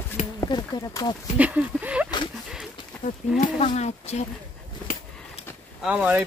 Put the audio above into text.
Gara-gara babi. Babinya kurang ajar.